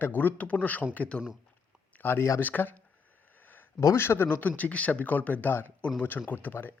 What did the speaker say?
একটা গুরুত্বপূর্ণ সংকেত অণু। আর এই আবিষ্কার ভবিষ্যতে নতুন চিকিৎসা বিকল্পের দ্বার উন্মোচন করতে পারে।